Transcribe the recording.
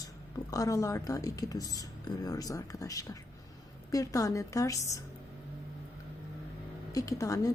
Bu aralarda iki düz örüyoruz arkadaşlar. Bir tane ters, iki tane.